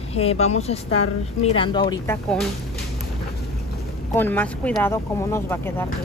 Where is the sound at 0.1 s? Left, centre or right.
Centre.